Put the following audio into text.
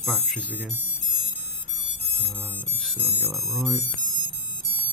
Batteries again. Let's see if I can get that right.